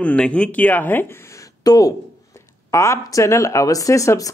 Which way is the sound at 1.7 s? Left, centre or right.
Left.